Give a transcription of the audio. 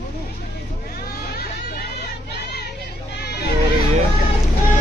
हो रही है।